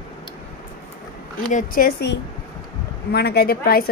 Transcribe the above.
ఇది వచ్చేసి మనకైతే ప్రైస్.